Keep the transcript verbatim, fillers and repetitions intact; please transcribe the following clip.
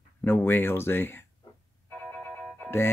No way, Jose. Dang.